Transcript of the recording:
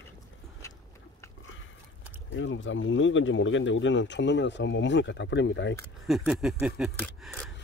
이거는 뭐 다 먹는 건지 모르겠는데 우리는 촌놈이라서 못 먹으니까 다 버립니다.